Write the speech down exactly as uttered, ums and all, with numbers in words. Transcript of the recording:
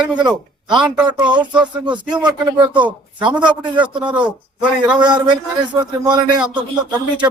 కార్మికులు contract, out sourcing, scheme వర్కుల పేరుతో శ్రమ దోపిడీ చేస్తున్నారు. మరి ఇరవై ఆరు వేలు కనీస వేతనం ఇవ్వాలని అంతకుముందు కమిటీ.